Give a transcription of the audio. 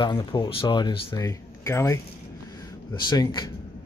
That on the port side is the galley, the sink.